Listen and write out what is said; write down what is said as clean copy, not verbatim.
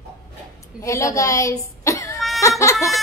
Hello guys.